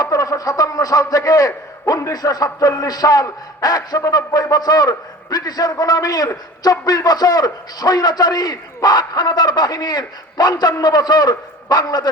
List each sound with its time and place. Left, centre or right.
0.0 s a man's voice: left